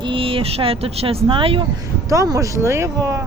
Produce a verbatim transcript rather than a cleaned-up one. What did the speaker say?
І що я тут ще знаю, то, можливо,